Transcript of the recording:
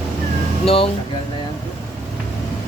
Nung Tagal na yan.